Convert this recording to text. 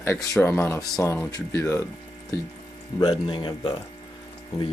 Extra amount of sun, which would be the reddening of the leaves.